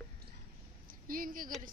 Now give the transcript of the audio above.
ये इनके घर।